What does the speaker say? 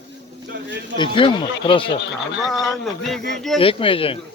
Ekiyor mu pırasa? Ama nasıl ekeceğiz? Ekmeyeceksin.